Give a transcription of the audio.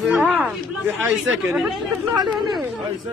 في حي سكني.